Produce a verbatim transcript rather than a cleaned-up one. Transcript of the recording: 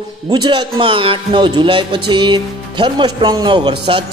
ગુજરાતમાં આઠ નવ જુલાઈ પછી થર્મસ્ટ્રોંગનો વરસાદ.